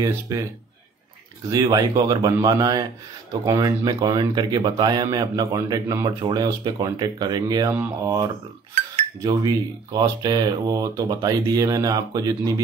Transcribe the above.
इस पर। किसी भी भाई को अगर बनवाना है तो कमेंट में कमेंट करके बताएं हमें, अपना कॉन्टैक्ट नंबर छोड़ें, उस पर कॉन्टैक्ट करेंगे हम। और जो भी कॉस्ट है वो तो बता ही दी है मैंने आपको, जितनी भी।